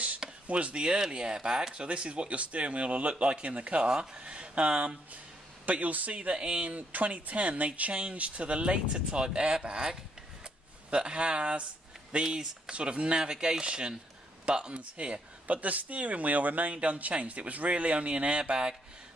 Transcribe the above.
Was the early airbag, so this is what your steering wheel will look like in the car. But you'll see that in 2010 they changed to the later type airbag that has these sort of navigation buttons here. But the steering wheel remained unchanged. It was really only an airbag.